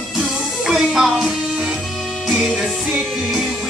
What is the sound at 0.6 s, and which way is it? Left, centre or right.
Speech, centre.